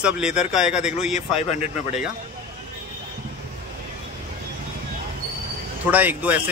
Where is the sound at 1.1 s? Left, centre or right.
Left.